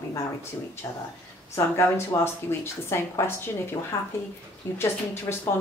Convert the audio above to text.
Be married to each other. So I'm going to ask you each the same question. If you're happy, you just need to respond.